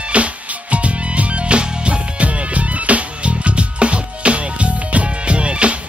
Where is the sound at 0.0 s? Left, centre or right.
Right.